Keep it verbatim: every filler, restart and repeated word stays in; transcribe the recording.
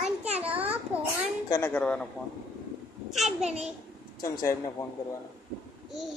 ચાલો ફોન. કને કરવાનો ફોન? સાહેબ બને. ચમ સાહેબને ફોન કરવાનો? એ.